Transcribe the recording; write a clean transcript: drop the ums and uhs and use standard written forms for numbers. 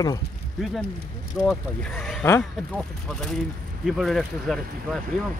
Idem do otpada. A? Do otpada, vidim ima li nešto za reciklažu. Imam.